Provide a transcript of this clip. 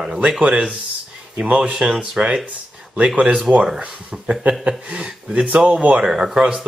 Liquid is emotions, right? Liquid is water. It's all water across the